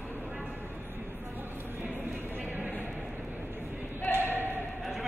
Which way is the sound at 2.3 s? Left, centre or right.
Right.